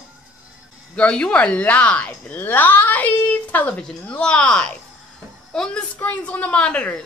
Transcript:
Girl, you are live. Live television. Live. On the screens, on the monitors.